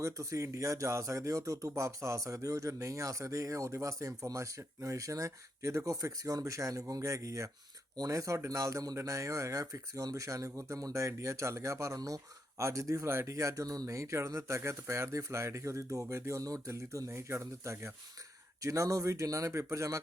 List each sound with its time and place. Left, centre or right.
0.0 s speech: right